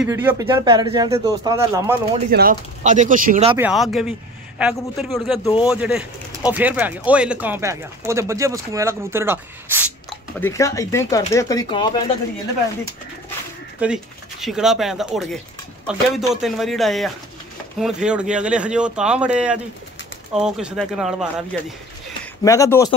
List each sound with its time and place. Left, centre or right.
0.0 s speech: centre
2.3 s speech: right
3.5 s speech: centre
5.4 s speech: centre
5.7 s speech: centre
10.4 s speech: centre
13.8 s speech: centre
16.3 s speech: centre
22.2 s speech: centre